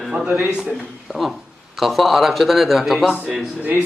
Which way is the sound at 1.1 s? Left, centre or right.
Centre.